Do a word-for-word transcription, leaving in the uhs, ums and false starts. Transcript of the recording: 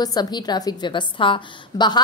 सभी ट्रैफिक व्यवस्था बहाल।